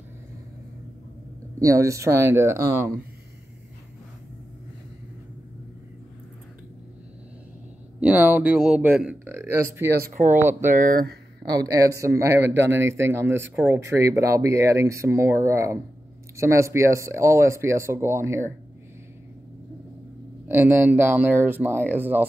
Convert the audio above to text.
You know, just trying to, you know, do a little bit SPS coral up there. I'll add some, I haven't done anything on this coral tree, but I'll be adding some more, some SPS, all SPS will go on here. And then down there is my, as I'll